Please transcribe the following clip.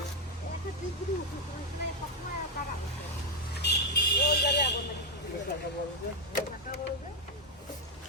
একটা দিকগুলো উঁচু।